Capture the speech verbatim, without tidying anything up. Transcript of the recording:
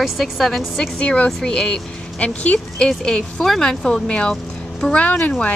Six seven six zero three eight, and Keith is a four-month-old male, brown and white.